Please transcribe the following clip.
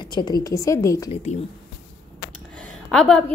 अच्छे तरीके से देख लेती हूँ। अब आप ये